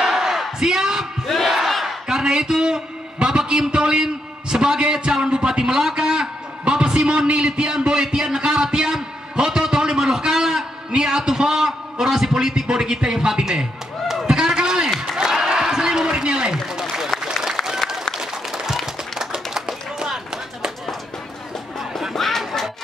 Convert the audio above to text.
Siap? Siap. Karena itu, Bapak Kim Tolin sebagai calon Bupati Malaka, Bapak Simon Nili Tian, Boe Tian, Nakara Tian, hotu-hotu hodi malu kala, nia atu fó orasi polítika bodik ita iha fatin ne'e. Ita hakarak ka lae? Basa liman bodik nia lai.